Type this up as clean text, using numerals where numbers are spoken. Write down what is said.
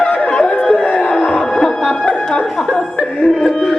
È vera!